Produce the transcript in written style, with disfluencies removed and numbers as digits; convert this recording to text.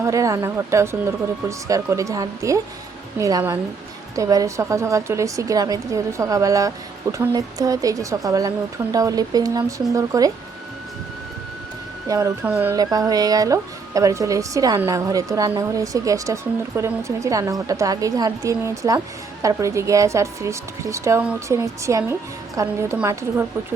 ঘরে রান্নাঘরটাও সুন্দর করে পরিষ্কার করে ঝাড় দিয়ে নিলাম আমি। তো এবারে সকাল সকাল চলে এসেছি গ্রামে, যেহেতু সকালবেলা উঠোন লেপতে হয়, তো এই যে সকালবেলা আমি উঠোনটাও লেপে নিলাম সুন্দর করে। আমার উঠোন লেপা হয়ে গেল। এবারে চলে এসেছি রান্নাঘরে। তো রান্নাঘরে এসে গ্যাসটা সুন্দর করে মুছে নিচ্ছি। রান্নাঘরটা তো আগেই ঝাড় দিয়ে নিয়েছিলাম। তারপরে যে গ্যাস আর ফ্রিজটাও মুছে নিচ্ছি আমি, কারণ যেহেতু মাটির ঘর প্রচুর।